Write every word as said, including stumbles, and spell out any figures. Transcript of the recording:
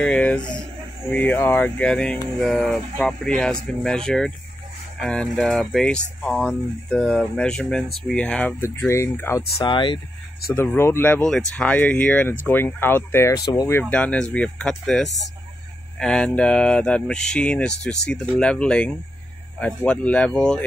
Is we are getting the property has been measured, and uh, based on the measurements we have the drain outside. So the road level, it's higher here and it's going out there. So what we have done is we have cut this, and uh, that machine is to see the leveling at what level.